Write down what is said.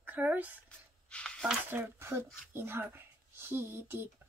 Curse Buster put in her. He did.